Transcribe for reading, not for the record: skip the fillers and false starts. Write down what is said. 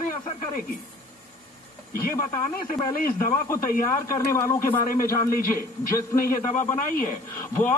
असर करेगी? ये बताने से पहले इस दवा को तैयार करने वालों के बारे में जान लीजिए। जिसने ये दवा बनाई है वो।